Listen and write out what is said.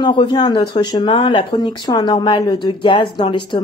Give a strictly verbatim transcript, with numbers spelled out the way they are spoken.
On en revient à notre chemin, la production anormale de gaz dans l'estomac.